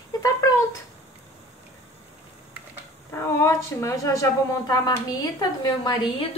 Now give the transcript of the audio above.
E tá pronto. Tá ótimo. Eu já já vou montar a marmita do meu marido.